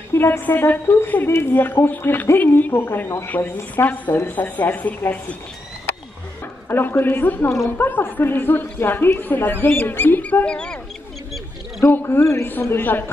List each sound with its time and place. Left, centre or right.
0.1 s speech: left
6.7 s speech: left; by 10.8 s centre
11.9 s speech: left